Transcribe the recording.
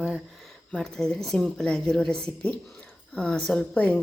ಮಾಡ್ತಾಯಿದ್ದೀನಿ. ಸಿಂಪಲಾಗಿರೋ ರೆಸಿಪಿ. ಸ್ವಲ್ಪ.